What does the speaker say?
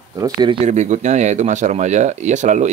Terus ciri-ciri berikutnya yaitu masa remaja, ia selalu